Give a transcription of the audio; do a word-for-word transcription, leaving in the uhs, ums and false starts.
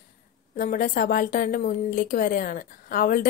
നമ്മുടെ സബാൾട്ടേണിന്റെ മുന്നിലേക്ക് വരികയാണ്. അവളുടെ.